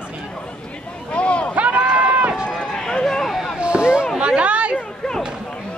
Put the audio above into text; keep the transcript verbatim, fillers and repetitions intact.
Come on, guys!